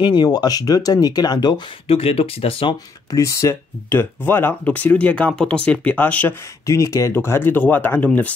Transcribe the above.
NiOH2، حتى النيكل عنده degré d'oxydation plus 2. Voilà, donc c'est le diagramme potentiel pH du nickel. Donc هاد les droites عندهم نفس.